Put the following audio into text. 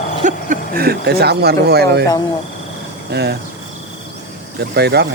แต่สามงวดก็บ่ไหวเลย สามงวด เออเกินไปดอก